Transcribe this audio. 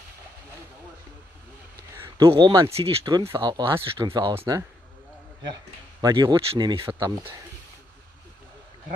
Du, Roman, zieh die Strümpfe aus. Oh, hast du Strümpfe aus, ne? Ja. Weil die rutschen nämlich, verdammt.